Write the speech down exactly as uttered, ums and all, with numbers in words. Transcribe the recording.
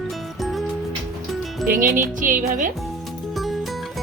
ভেঙে নিচ্ছি এইভাবে।